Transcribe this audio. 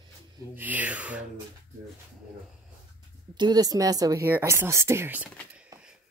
Do this mess over here. I saw stairs.